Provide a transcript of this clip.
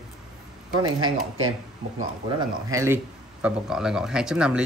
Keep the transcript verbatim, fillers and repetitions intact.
Có nên hai ngọn kèm, một ngọn của nó là ngọn hai ly và một ngọn là ngọn hai chấm năm ly.